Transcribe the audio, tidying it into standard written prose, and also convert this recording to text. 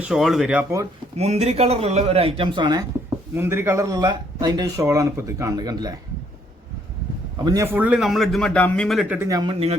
Shawl വരിക. അപ്പോൾ മുന്തിരി കളറിലുള്ള ഒരു ഐറ്റംസ് ആണ്. മുന്തിരി കളറിലുള്ള അതിന്റെ ഷോളാണ് ഇപ്പോൾ ഇത് കാണുന്നത്, കണ്ടില്ലേ? അപ്പൊ ഞാൻ ഫുള്ള് നമ്മൾ ഇടുമ്പോൾ ഡമ്മിമേൽ ഇട്ടിട്ട് ഞാൻ നിങ്ങൾക്ക്.